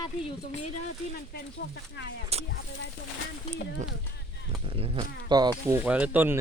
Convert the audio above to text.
ที่อยู่ตรงนี้เด้อที่มันเป็นพวกตะข่ายอ่ะพี่เอาไปไว้ตรงบ้านพี่เด้อ นะฮะก็ปลูกไว้ต้น